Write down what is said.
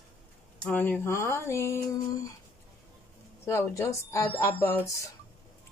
Honey, honey. So I will just add about.